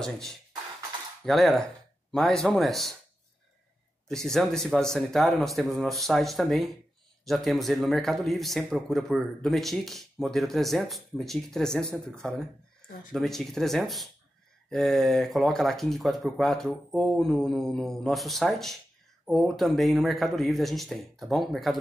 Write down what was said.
Gente. Galera, mas vamos nessa. Precisando desse vaso sanitário, nós temos no nosso site também. Já temos ele no Mercado Livre, sempre procura por Dometic, modelo 300, Dometic 300, né, que fala, né? Dometic 300. Coloca lá King 4x4 ou no nosso site, ou também no Mercado Livre a gente tem, tá bom? Mercado